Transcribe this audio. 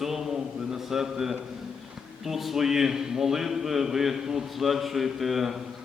Цьому ви несете тут свої молитви, ви тут звершуєте.